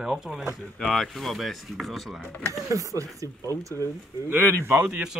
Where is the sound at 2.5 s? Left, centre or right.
Right.